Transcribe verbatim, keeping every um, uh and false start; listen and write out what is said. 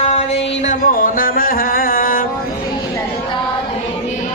నమో నమః.